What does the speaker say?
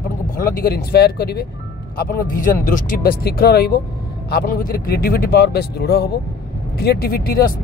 ଆପଣଙ୍କୁ ଭଲ ଦିଗରେ ଇନ୍ସପାୟାର କରିବେ। ଆପଣଙ୍କ ଭିଜନ, ଦୃଷ୍ଟି ବେଶ ତୀକ୍ଷ୍ଣ ରହିବ। ଆପଣଙ୍କ ଭିତରେ କ୍ରିଏଟିଭିଟି ପାୱାର ବେଶ ଦୃଢ଼ ହେବ। କ୍ରିଏଟିଭିଟିର।